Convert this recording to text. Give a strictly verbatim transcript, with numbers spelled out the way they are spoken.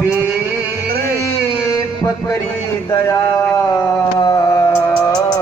पकड़ी दया।